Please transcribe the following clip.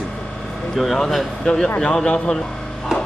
就然后他，然后他。